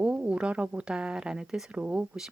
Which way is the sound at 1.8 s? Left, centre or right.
Right.